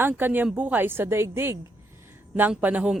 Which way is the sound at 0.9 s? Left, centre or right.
Right.